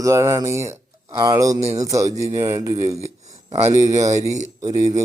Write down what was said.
കാർഡാണെങ്കിൽ ആളൊന്നിന് സൗജന്യമായിട്ട് ലഭിക്കും. 4 കിലോ അരി, 1 കിലോ.